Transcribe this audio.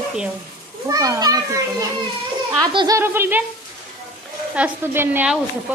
ફૂકાણા નથી પણ આ તો જો રૂપલ બેન, અસ્તુબેન ને આવું છે.